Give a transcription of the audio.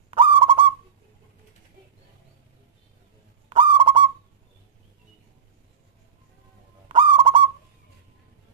(no speech)